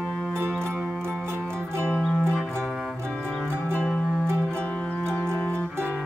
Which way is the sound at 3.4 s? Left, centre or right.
Right.